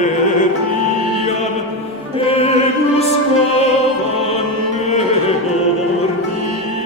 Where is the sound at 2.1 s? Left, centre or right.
Centre.